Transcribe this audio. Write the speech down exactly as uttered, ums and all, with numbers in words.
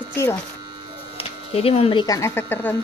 Kecil. Jadi memberikan efek tertentu.